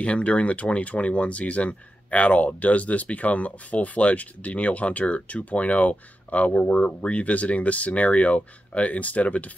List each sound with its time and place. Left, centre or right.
0.0 s speech: left